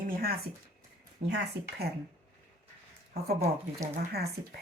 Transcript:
มี50แผ่น เขาก็บอกอยู่จ้ะว่า50แผ่น